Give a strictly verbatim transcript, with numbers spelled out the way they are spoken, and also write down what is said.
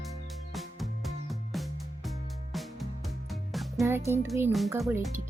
আপনারা কিন্তু এই নৌকাগুলির টিকিট।